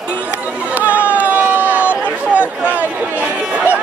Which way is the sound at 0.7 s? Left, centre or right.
Right.